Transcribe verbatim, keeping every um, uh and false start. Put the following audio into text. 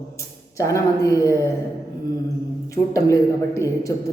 చాలామంది చూడటం లేదు కాబట్టి చెప్తున్నాను.